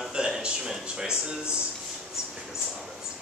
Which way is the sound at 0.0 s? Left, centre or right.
Centre.